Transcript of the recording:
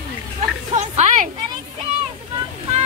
Ay!